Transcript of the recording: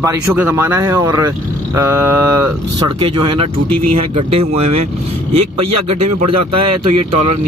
बारिशों का ज़माना है और सड़कें जो है ना टूटी हुई हैं, गड्ढे हुए हैं। एक पहिया गड्ढे में पड़ जाता है तो ये ट्रॉलर।